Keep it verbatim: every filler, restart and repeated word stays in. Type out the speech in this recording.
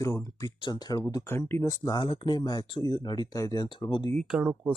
ಇರೋ ಒಂದು ಪಿಚ್ ಅಂತ ಹೇಳ್ಬೋದು. ಕಂಟಿನ್ಯೂಸ್ ನಾಲ್ಕನೇ ಮ್ಯಾಚು ಇದು ನಡೀತಾ ಇದೆ ಅಂತ ಹೇಳ್ಬೋದು. ಈ ಕಾರಣಕ್ಕೋಸ್ಕರ.